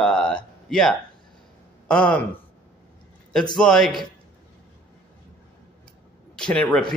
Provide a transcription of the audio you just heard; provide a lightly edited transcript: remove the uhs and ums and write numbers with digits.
Yeah. It's like, can it repeat?